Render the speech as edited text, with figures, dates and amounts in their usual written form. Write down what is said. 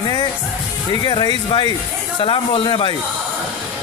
ठीक है, रईस भाई सलाम बोल रहे हैं भाई।